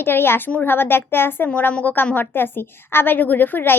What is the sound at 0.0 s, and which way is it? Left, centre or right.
A woman's voice, left.